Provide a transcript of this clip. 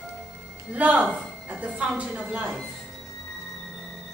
Love at the fountain of life.